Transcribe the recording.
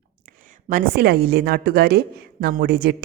മനസ്സിലായില്ലേ നാട്ടുകാരെ? നമ്മുടെ ജെട്ടി.